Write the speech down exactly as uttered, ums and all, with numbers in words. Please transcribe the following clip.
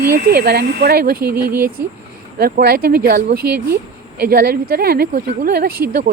নিয়েছি। এবার আমি কড়াই বসিয়ে দিয়ে দিয়েছি। এবার কড়াইতে আমি জল বসিয়ে দিই। এই জলের ভিতরে আমি কচুগুলো এবার সিদ্ধ করে।